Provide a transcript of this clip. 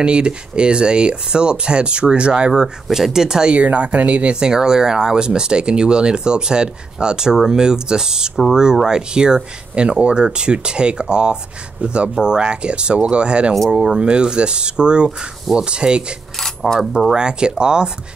Need is a Phillips head screwdriver, which I did tell you you're not going to need anything earlier, and I was mistaken. You will need a Phillips head to remove the screw right here in order to take off the bracket. So we'll go ahead and we'll remove this screw. We'll take our bracket off.